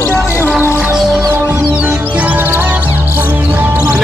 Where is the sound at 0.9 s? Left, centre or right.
Centre.